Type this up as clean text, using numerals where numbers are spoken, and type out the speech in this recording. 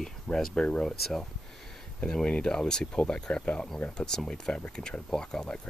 raspberry row itself. And then we need to obviously pull that crap out, and we're going to put some weed fabric and try to block all that crap.